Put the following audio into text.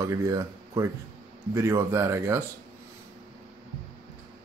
I'll give you a quick video of that, I guess.